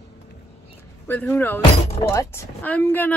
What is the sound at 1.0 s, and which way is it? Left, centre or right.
Speech, centre.